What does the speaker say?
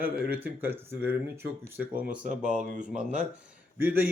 Ve üretim kalitesi veriminin çok yüksek olmasına bağlı uzmanlar. Bir de